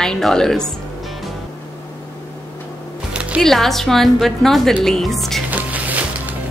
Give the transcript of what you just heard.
$9. The last one but not the least.